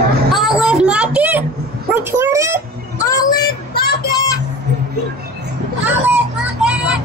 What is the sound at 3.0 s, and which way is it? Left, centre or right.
Child singing, centre.